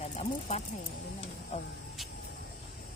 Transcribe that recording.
เอามือปัดให้นั่นเออ